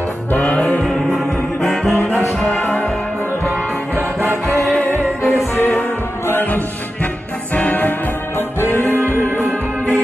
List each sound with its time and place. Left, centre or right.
0.3 s music: left
1.6 s music: centre
4.5 s music: left
8.4 s music: left